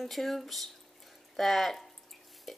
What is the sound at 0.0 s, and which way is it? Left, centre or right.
Speech, centre.